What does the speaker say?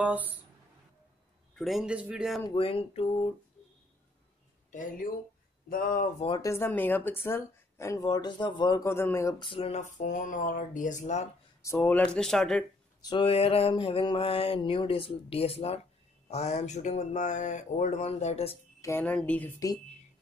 Boss. Today in this video I am going to tell you the what is the megapixel and what is the work of the megapixel in a phone or a DSLR. So let's get started. So here I am having my new DSLR. I am shooting with my old one, that is Canon D50.